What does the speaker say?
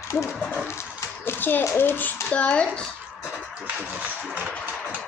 Bu 2, 3, 4.